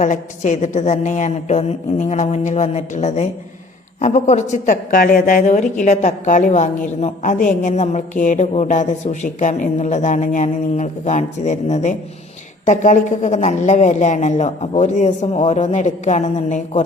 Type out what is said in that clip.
Collect ചെയ്തിട്ട് തന്നെയാണ് കേട്ടോ നിങ്ങളെ മുന്നിൽ വന്നിട്ടുള്ളത്. അപ്പോൾ കുറച്ച് തക്കാളി, അതായത് 1 കിലോ തക്കാളി വാങ്ങിയിരുന്നു. അത് എങ്ങനെ നമ്മൾ കേടുകൂടാതെ സൂക്ഷിക്കാം എന്നുള്ളതാണ് ഞാൻ നിങ്ങൾക്ക് കാണിച്ചു തരുന്നത്. തക്കാളിക്കൊക്കെ നല്ല വിലയാണല്ലോ. അപ്പോൾ ഒരു ദിവസം ഓരോന്ന് എടുക്കുകയാണെന്നുണ്ടെങ്കിൽ.